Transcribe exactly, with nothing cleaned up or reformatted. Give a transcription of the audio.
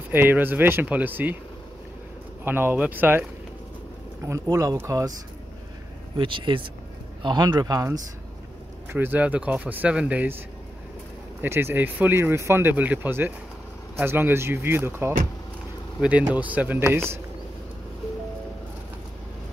A reservation policy on our website on all our cars, which is a hundred pounds to reserve the car for seven days. It is a fully refundable deposit as long as you view the car within those seven days.